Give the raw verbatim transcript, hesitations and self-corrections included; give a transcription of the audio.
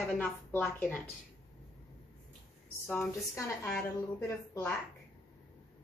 Have enough black in it. So I'm just going to add a little bit of black.